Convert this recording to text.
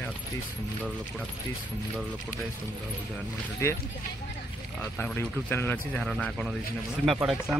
ଅତି ସୁନ୍ଦର ଲୋକ, ଅତି ସୁନ୍ଦର ଲୋକଟେ, ସୁନ୍ଦର ହୃଦୟ ମଣିଷଟିଏ। ଆଉ ତାଙ୍କର ଗୋଟେ ୟୁଟ୍ୟୁବ୍ ଚ୍ୟାନେଲ୍ ଅଛି, ଯାହାର ନାଁ କ'ଣ ଦେଇଛନ୍ତି ଆପଣ? ସୀମା ପ୍ରଡକ୍ସନ୍।